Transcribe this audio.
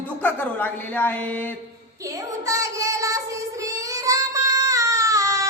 दुःख करू लागलेले आहेत. केवता गेला श्रीरामा.